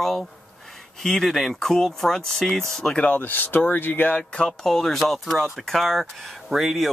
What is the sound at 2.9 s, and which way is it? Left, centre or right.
Speech, left.